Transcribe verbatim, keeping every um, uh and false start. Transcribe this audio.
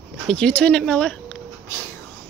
Are you doing it, Miller?